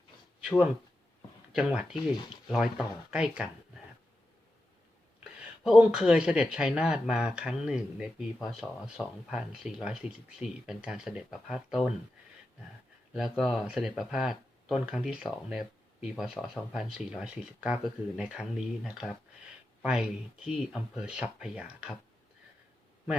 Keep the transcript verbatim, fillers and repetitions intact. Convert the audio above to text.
ช่วง จังหวัดที่รอยต่อใกล้กันนะครับ พระองค์เคยเสด็จชัยนาทมาครั้งหนึ่งในปีพศ สองพันสี่ร้อยสี่สิบสี่ เป็นการเสด็จประพาสต้น นะแล้วก็เสด็จประพาสต้นครั้งที่สองในปีพศ สองพันสี่ร้อยสี่สิบเก้า ก็คือในครั้งนี้นะครับ ไปที่อำเภอสัพพยาครับ